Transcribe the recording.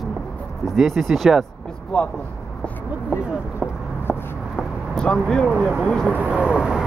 Здесь и сейчас. Бесплатно. Жонглирование, булыжники дорог.